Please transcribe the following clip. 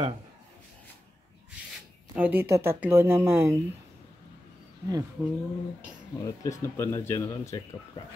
O dito tatlo naman. Oh, at least na pa na general check-up ka.